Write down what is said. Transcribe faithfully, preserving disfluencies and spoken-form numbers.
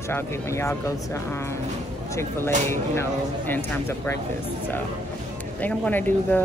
Y'all get when y'all go to um, Chick-fil-A, you know, in terms of breakfast. So I think I'm gonna do the